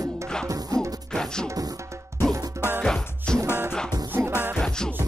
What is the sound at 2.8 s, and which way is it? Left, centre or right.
Music, centre.